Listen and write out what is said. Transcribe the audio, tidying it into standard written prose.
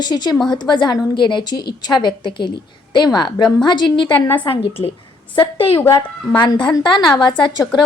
एकादशीचे महत्त्व जाणून घेण्याची इच्छा व्यक्त केली. तेव्हा ब्रह्माजींनी त्यांना सांगितले, सत्ययुगात मांधाता नावाचा चक्र.